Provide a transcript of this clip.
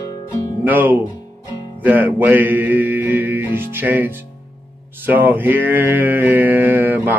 Know that ways change. So here am I.